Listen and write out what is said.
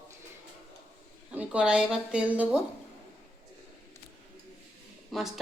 আমি কড়াই এবার তেল দেবো। মাছটা।